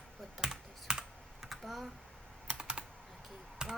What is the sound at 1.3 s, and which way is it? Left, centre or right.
Computer keyboard, centre.